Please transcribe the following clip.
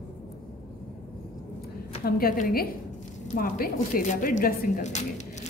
हम क्या करेंगे, वहाँ पे उस एरिया पे ड्रेसिंग कर देंगे।